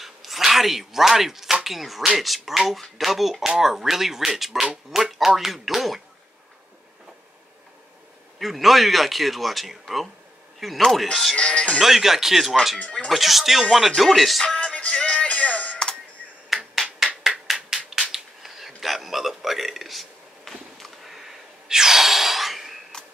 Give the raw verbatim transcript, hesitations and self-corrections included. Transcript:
Roddy, Roddy fucking Ricch, bro. Double R, really rich, bro. What are you doing? You know you got kids watching you, bro. You know this. You know you got kids watching you, but you still want to do this. That motherfucker is.